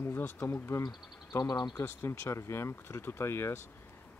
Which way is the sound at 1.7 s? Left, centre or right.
Left.